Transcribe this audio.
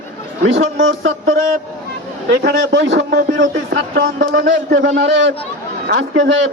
Mission মোড় চত্বরে এখানে বৈষম্য বিরোধী ছাত্র আন্দোলনের যে ব্যানারে আজকে যে।